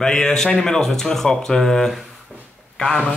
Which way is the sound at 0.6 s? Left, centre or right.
Centre.